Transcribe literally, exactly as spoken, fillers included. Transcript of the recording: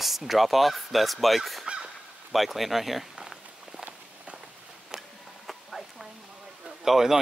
Drop off, that's bike, bike lane right here. Bike lane, more like a Oh, no.